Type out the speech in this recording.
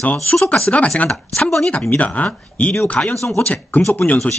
수소가스가 발생한다. 3번이 답입니다. 이류 가연성 고체, 금속분 연소 시.